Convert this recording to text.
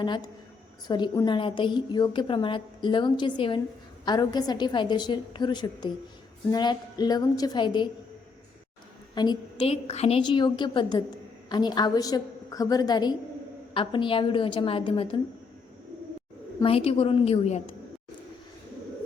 उन्हाळ्यातही योग्य प्रमाणात लवंगचे सेवन आरोग्यासाठी फायदेशीर ठरू शकते. उन्हाळ्यात लवंगचे फायदे आणि ते खाण्याची योग्य पद्धत आणि आवश्यक खबरदारी आपण या व्हिडिओच्या माध्यमातून माहिती करून घेऊयात.